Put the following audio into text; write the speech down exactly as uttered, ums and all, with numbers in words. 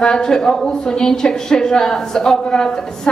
Walczy o usunięcie krzyża z obrad.